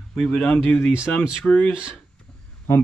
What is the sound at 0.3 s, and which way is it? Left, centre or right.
Speech, centre.